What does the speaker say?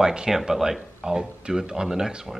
I can't, but like, I'll do it on the next one.